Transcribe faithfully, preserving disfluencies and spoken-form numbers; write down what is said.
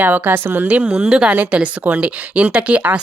అవకాశం ఉంది. ముందుగానే తెలుసుకోండి. ఇంతకీ ఆ